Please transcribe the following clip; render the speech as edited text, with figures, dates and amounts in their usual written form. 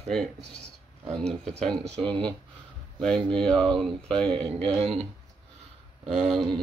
Graphics and the potential, maybe I'll play it again.